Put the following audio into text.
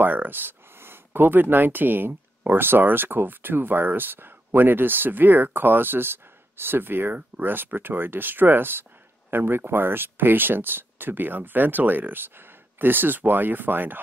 Virus. COVID-19, or SARS-CoV-2 virus, when it is severe, causes severe respiratory distress and requires patients to be on ventilators. This is why you find